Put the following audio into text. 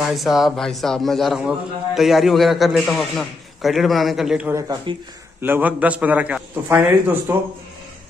भाई साहब मैं जा रहा हूँ, अब तैयारी वगैरह कर लेता हूँ अपना। कटलेट बनाने का लेट हो रहा है काफ़ी, लगभग 10-15 का। तो फाइनली दोस्तों।